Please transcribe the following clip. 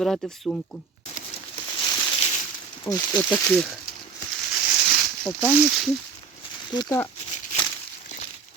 Брати в сумку. Ось отаких опенючки. Тут.